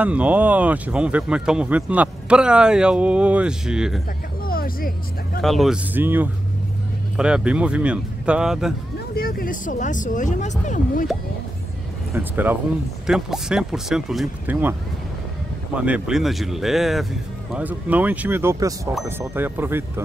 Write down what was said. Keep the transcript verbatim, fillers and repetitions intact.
Norte. Vamos ver como é que tá o movimento na praia hoje. Tá calor, gente, tá calor. Calorzinho, praia bem movimentada. Não deu aquele solaço hoje, mas tá muito bom. A gente esperava um tempo cem por cento limpo, tem uma, uma neblina de leve, mas não intimidou o pessoal, o pessoal tá aí aproveitando.